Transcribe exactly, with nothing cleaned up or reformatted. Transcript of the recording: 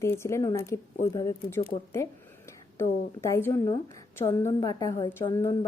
দিয়েছিলেন ওনাকে ওইভাবে পুজো করতে। তো তাই জন্য চন্দন বাটা হয়, চন্দন।